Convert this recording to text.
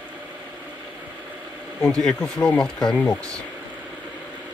Und die EcoFlow macht keinen Mucks.